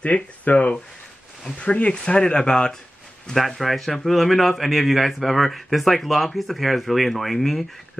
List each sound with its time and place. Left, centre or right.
0.0 s speech: left
3.3 s a man's voice: centre